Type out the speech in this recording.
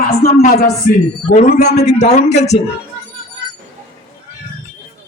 5 number jersey গরুর গ্রামে কিন্তু দারুণ খেলছে।